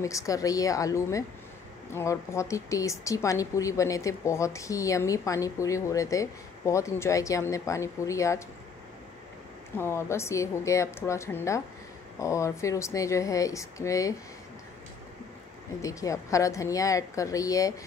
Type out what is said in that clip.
Mix कर रही है आलू में। और बहुत ही टेस्टी पानी पूरी बने थे, बहुत ही यमी पानी पूरी हो रहे थे। बहुत इंजॉय किया हमने पानी पूरी आज। और बस ये हो गया अब थोड़ा ठंडा। और फिर उसने जो है इसमें देखिए आप हरा धनिया ऐड कर रही है।